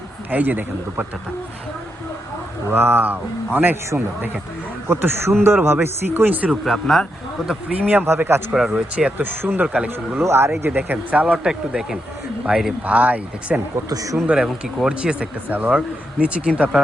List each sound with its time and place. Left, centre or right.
0.3 s speech: right
2.6 s speech: right
4.9 s speech: right
6.7 s speech: centre
7.8 s speech: right
8.0 s speech: right
8.5 s speech: centre
9.2 s speech: right
9.6 s speech: centre
10.2 s speech: right
10.6 s speech: right; by 12.7 s centre
12.8 s speech: right
13.7 s speech: right
14.3 s speech: centre